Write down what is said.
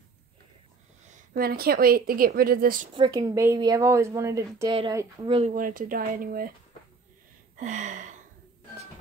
Man, I can't wait to get rid of this freaking baby. I've always wanted it dead. I really wanted to die anyway.